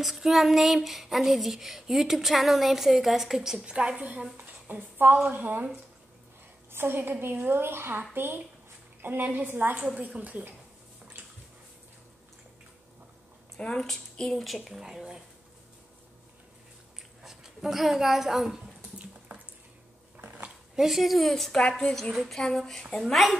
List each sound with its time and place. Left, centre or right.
0.0 s a sound: centre
3.7 s speech: right
4.4 s a woman's voice: right
6.7 s a woman's voice: right
9.8 s speech: right
13.6 s speech: centre
14.4 s speech: centre
17.2 s a woman's voice: centre
20.2 s dog: right
20.7 s a sound: centre
22.3 s a woman's voice: centre